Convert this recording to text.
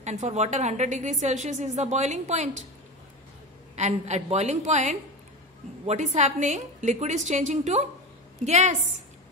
And for water, 100 degrees Celsius is the boiling point. And at boiling point, what is happening? Liquid is changing to gas.